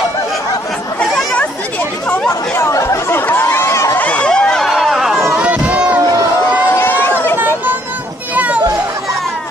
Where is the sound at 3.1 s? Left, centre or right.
Left.